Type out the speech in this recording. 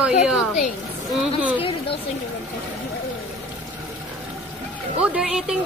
Purple things. I'm scared of those things are gonna touch me. Oh, they're eating.